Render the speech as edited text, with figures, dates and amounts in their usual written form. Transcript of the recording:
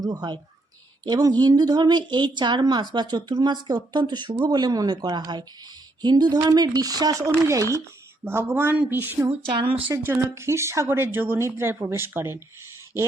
হয় এবং হিন্দু ধর্মে এই 4 মাস বা চতুর্মাসকে অত্যন্ত শুভ বলে মনে করা হয়। হিন্দু ধর্মের বিশ্বাস অনুযায়ী ভগবান বিষ্ণু 4 মাসের জন্য ক্ষীরসাগরের যোগনিদ্রায় প্রবেশ করেন।